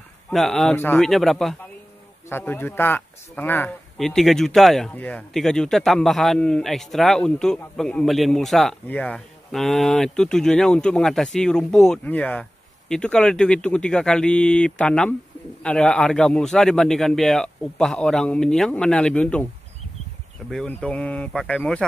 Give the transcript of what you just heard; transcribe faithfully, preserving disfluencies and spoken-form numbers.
Nah, uh, Mulsa. Duitnya berapa? Satu juta setengah. Ini tiga juta ya? Iya. Tiga juta tambahan ekstra untuk pembelian mulsa. Iya. Nah, itu tujuannya untuk mengatasi rumput. Iya. Itu kalau dihitung-hitung tiga kali tanam, ada harga mulsa dibandingkan biaya upah orang menyiang, mana lebih untung? Lebih untung pakai mulsa.